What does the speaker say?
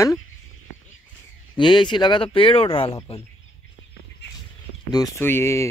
ये ऐसी लगा तो पेड़ उड़ रहा अपन। दोस्तों ये।